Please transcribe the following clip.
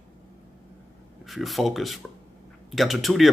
If you focus, you got your 2-deer.